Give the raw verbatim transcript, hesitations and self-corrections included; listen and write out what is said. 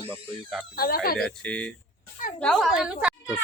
બપૈયું કાપીને ખાઈ રહ્યા છે. તો.